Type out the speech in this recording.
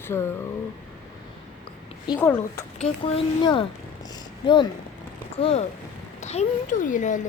있어요. 이걸 어떻게 구했냐면 그 타임존이라는.